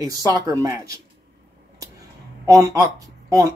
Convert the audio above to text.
A soccer match. On